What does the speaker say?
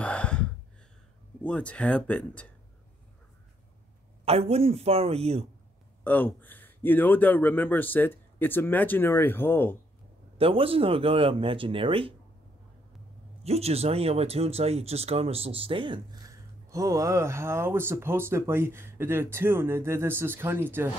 What happened? I wouldn't follow you. Oh, you know that remember said it's imaginary hole. That wasn't a go imaginary. You just only have a tune so you just gonna still stand. Oh, I was supposed to play the tune. This is kind of.